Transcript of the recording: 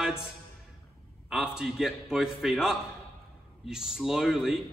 After you get both feet up, you slowly